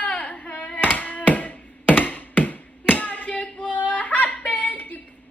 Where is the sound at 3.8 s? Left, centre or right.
Left.